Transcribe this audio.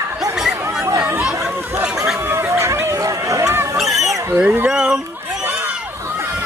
There you go.